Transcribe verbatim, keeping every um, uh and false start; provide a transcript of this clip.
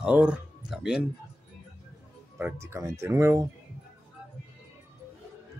También prácticamente nuevo.